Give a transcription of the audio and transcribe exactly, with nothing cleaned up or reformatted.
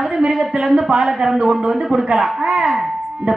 மிருகத்திலிருந்து பாலை கறந்து கொண்டு வந்து கொடுக்கலாம். இந்த.